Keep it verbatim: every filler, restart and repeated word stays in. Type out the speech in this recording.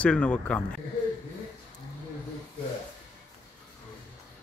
Цельного камня.